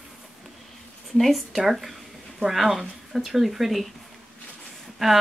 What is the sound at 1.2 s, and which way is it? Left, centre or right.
Speech, centre.